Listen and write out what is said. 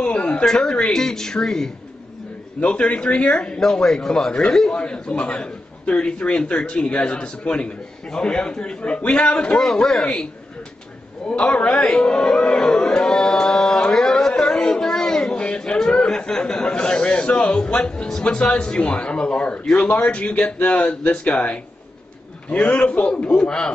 33. 33. No 33 here? No way, come on, really? Come on. 33 and 13, you guys are disappointing me. Oh, we have a 33. We have a 33. Whoa, where? All right. Oh, we have a 33. What did I win? So, what size do you want? I'm a large. You're a large, you get this guy. Beautiful. Oh, wow.